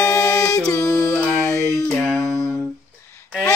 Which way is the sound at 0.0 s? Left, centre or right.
Left.